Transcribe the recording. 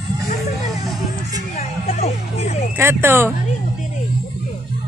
Asa man ang finishing line? Kato.